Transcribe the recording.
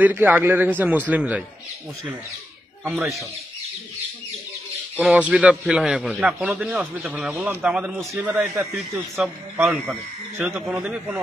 মন্দিরকে আগলে রেখেছে মুসলিমরাই। মুসলিমেরা, আমরাই সব। কোনো অসুবিধা ফিল হয় না কোনোদিন? না, কোনোদিনই অসুবিধা ফেলে না। বললাম তো, আমাদের মুসলিমেরা এটা তৃতীয় উৎসব পালন করে, সেহেতু কোনোদিনই কোনো।